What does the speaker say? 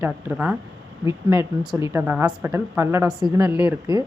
Doctor தான். விட்மேட்னு சொல்லிட்டு அந்த ஹாஸ்பிட்டல் பல்லடம் சிக்னல்லே இருக்குது.